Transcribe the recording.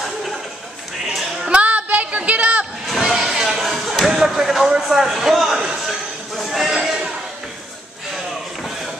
Come on, Baker, get up! It looks like an oversized.